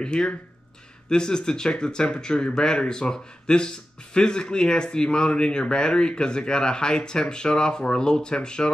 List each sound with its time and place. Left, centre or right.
0.0 s speech: left